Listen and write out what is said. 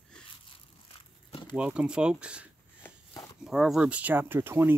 Welcome, folks. Proverbs chapter 20.